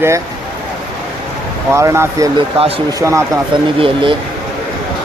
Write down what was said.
ವಾರಣಾಸಿಯಲ್ಲಿ ಕಾಶಿ ವಿಶ್ವನಾಥನ ಸನ್ನಿಧಿಯಲ್ಲಿ.